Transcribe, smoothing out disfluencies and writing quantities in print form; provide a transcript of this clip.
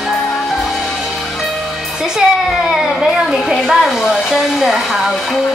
谢谢，没有你陪伴我真的好孤。